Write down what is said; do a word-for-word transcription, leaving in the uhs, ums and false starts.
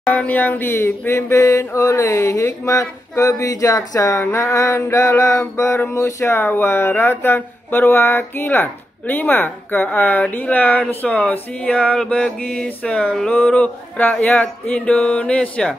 Yang dipimpin oleh hikmat kebijaksanaan dalam permusyawaratan perwakilan. Lima. Keadilan sosial bagi seluruh rakyat Indonesia.